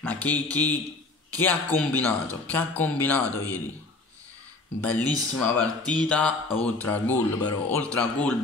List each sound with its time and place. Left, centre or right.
0.0 s a man's voice: centre
4.8 s a man's voice: centre